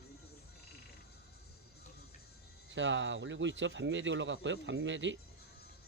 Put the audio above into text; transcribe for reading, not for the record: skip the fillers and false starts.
자, 올리고 있죠. 반메디 올라갔고요. 반메디.